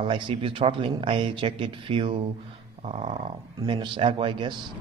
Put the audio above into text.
Like CPU throttling, I checked it few minutes ago, I guess.